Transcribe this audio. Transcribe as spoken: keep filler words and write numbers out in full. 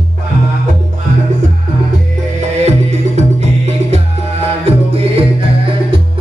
Pak Umar Said digandrungi N U.